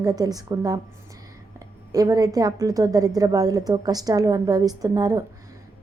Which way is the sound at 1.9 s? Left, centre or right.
Centre.